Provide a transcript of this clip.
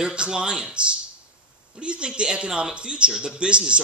Their clients. What do you think the economic future, the business